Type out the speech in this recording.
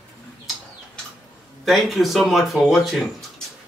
Thank you so much for watching.